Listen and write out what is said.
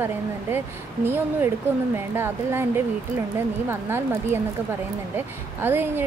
പറയുന്നുണ്ട്, നീ ഒന്നും എടുക്കുകയൊന്നും വേണ്ട, അതെല്ലാം എന്റെ വീട്ടിലുണ്ട്, നീ വന്നാൽ മതി എന്നൊക്കെ പറയുന്നുണ്ട്. അത് കഴിഞ്ഞിട്ട്.